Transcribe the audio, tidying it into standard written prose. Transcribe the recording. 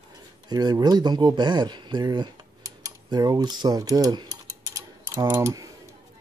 They really don't go bad. They're always good.